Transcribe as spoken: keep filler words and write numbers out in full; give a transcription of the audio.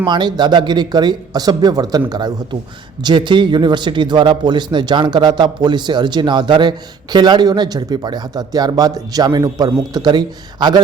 માણી દાદાગીરી કરી અસભ્ય વર્તન કરાયું હતું, જેથી યુનિવર્સિટી દ્વારા પોલીસને જાણ કરાતા પોલીસે અરજીના આધારે ખેલાડીઓને ઝડપી પાડ્યા હતા. ત્યારબાદ જામીન ઉપર મુક્ત કરી આગળ.